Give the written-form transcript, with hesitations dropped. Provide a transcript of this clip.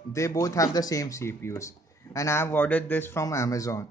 They both have the same CPUs, and I have ordered this from Amazon.